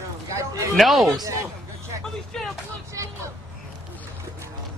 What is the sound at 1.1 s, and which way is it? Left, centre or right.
Speech, right.